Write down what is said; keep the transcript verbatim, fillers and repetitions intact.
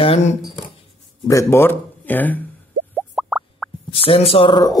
Dan breadboard ya. Sensor.